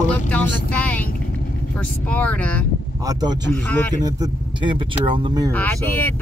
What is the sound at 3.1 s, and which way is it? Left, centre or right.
Speech, centre.